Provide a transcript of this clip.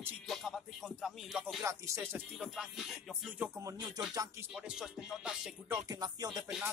Si tú acábate contra mí, lo hago gratis, ese estilo tranqui. Yo fluyo como New York Yankees, por eso este nota seguro que nació de penal.